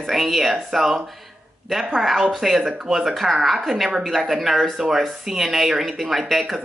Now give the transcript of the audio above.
And yeah, so that part I would say was a con. I could never be like a nurse or a CNA or anything like that because